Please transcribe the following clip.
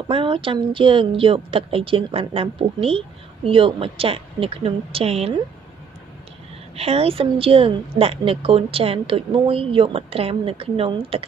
មកចាំយើងយកទឹកដែលយើងបានដាំពុះនេះយកមកចាក់នៅក្នុងចាន ហើយសូមយើងដាក់នៅកូនចានតូចមួយយកមកត្រាំនៅក្នុងទឹក។